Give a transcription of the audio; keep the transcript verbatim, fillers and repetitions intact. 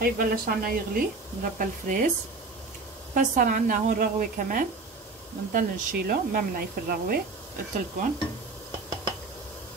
هي بلش عنا يغلي مربى الفريز، بس صار عنا هون رغوة كمان بنضل نشيله، ما بنعيف الرغوة قلت لكم.